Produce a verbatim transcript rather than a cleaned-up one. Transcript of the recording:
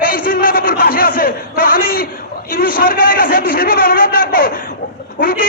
এই চিন্ময় বাবুর পাশে আছে। তো আমি ইংলিশ সরকারের কাছে বিশেষভাবে অনুরোধ রাখবো। উইটি।